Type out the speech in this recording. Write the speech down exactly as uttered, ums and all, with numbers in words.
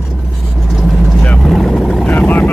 Yeah. Yeah, my.